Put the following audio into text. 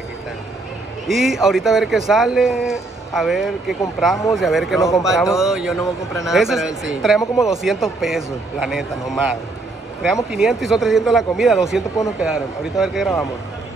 Y ahorita a ver qué sale, a ver qué compramos y a ver qué no compramos. Todo, yo no voy a comprar nada, pero él sí. Traemos como 200 pesos, la neta, no más. Traemos 500 y son 300 la comida, 200 pesos nos quedaron. Ahorita a ver qué grabamos.